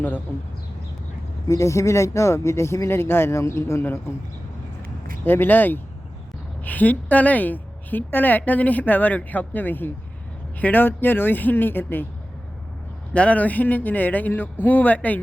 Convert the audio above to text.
অন্যরকম। বিদেশি বিলাই তো, বিদেশি বিলাইয়ের গায়ের রং কিন্তু অন্যরকম। এ বিলাই শীতকালে শীতকালে একটা জিনিস ব্যবহার সবচেয়ে বেশি, সেটা হচ্ছে রসিনি খেতে। যারা রসিনি চিনে, এটা কিন্তু খুব একটা।